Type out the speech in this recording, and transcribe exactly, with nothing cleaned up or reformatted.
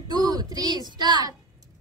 Two, three, start.